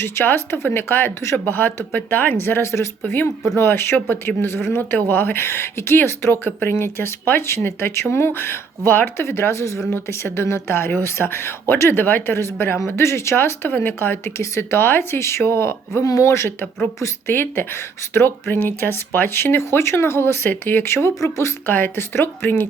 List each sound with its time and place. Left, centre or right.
0.0 s speech: left
16.0 s speech: left
16.3 s speech: left
21.7 s speech: left